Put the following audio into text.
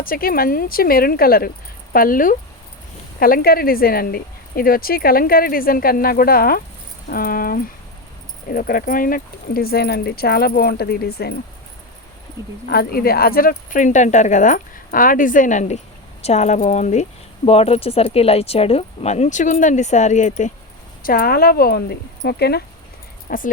వచ్చి మంచి maroon colour పళ్ళు, కలంకారీ డిజైన్ అండి. ఇది వచ్చి కలంకారీ డిజైన్ కన్నా కూడా ఇది ఒక రకమైన డిజైన్ అండి. చాలా బాగుంటుంది ఈ డిజైన్. ఇది అజరక్ ప్రింట్ అంటారు కదా, ఆ డిజైన్ అండి. చాలా బాగుంది. బార్డర్ వచ్చేసరికి ఇలా ఇచ్చాడు. మంచిగా ఉందండి శారీ అయితే, చాలా బాగుంది. ఓకేనా? అసలు.